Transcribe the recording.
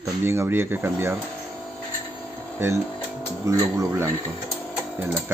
También habría que cambiar el glóbulo blanco en la.